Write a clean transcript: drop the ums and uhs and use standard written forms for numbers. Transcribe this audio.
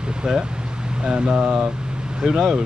At that. And who knows?